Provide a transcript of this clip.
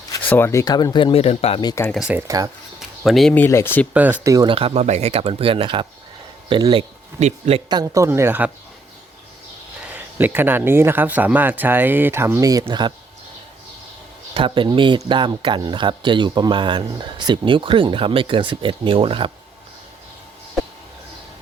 สวัสดีครับเพื่อนๆมีดเดินป่ามีการเกษตรครับ วันนี้มีเหล็ก chipper steel นะครับมาแบ่งให้กับเพื่อนๆนะครับ เป็นเหล็กดิบเหล็กตั้งต้นนี่แหละครับ เหล็กขนาดนี้นะครับสามารถใช้ทำมีดนะครับ ถ้าเป็นมีดด้ามกันนะครับ จะอยู่ประมาณ 10 นิ้วครึ่งนะครับ ไม่เกิน 11 นิ้วนะครับ